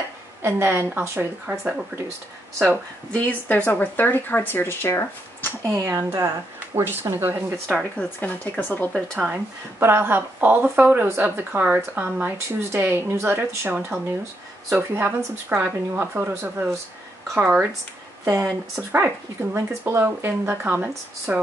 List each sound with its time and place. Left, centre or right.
0.4 s speech: right
1.5 s speech: centre
3.1 s speech: centre
5.7 s speech: right
6.7 s speech: right
7.7 s speech: left
9.2 s speech: right
18.2 s speech: right